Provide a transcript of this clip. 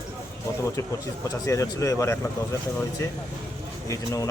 গত বছর 85,000 ছিল, এবার 1,10,000 টাকা হয়েছে। এই জন্য।